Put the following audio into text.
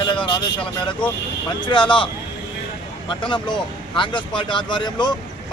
గారి ఆదేశాల మేరకు మంచిర్యాల పట్టణంలో కాంగ్రెస్ పార్టీ ఆధ్వర్యంలో.